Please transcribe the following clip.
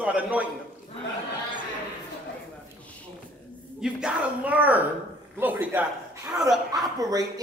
Start anointing them. You've got to learn, glory to God, how to operate.